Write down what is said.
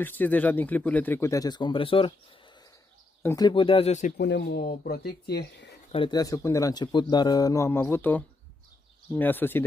Știți deja din clipurile trecute acest compresor. În clipul de azi o să-i punem o protecție care trebuia să o pun de la început, dar nu am avut-o. Mi-a sosit.